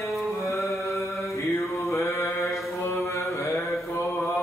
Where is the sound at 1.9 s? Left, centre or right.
Left.